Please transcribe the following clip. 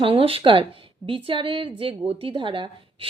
সংস্কার বিচারের যে গতিধারা।